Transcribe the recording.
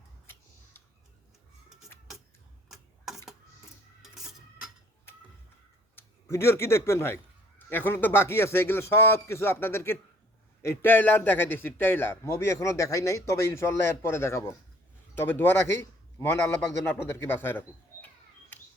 ভিডিওর কি দেখবেন ভাই, এখনও তো বাকি আছে। এগুলো সব কিছু আপনাদেরকে এই ট্রেলার দেখাই দিচ্ছি, ট্রেলার, মুভি এখনও দেখাই নাই, তবে ইনশাল্লাহ এরপরে দেখাবো। তবে দোয়া রাখি মহান আল্লাহ পাক যেন আপনাদেরকে বাঁচায় রাখুক।